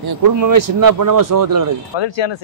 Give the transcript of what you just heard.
என் குடும்பமே சின்ன பண்ணமா சோகத்தில் கிடக்கு. மகிழ்ச்சியான.